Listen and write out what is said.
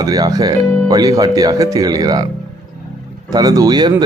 மாதிரியாக வழிகாட்டியாக திகழ்கிறார். தனது உயர்ந்த